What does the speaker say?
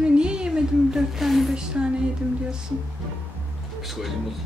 Niye yemedim 4 tane 5 tane yedim diyorsun? Psikolojim bozuldu.